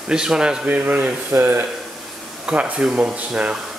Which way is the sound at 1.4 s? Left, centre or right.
Right.